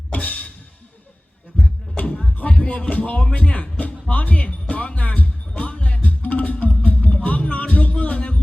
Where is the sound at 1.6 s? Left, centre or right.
Centre.